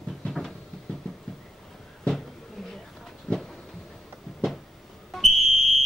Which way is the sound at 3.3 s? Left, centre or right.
Centre.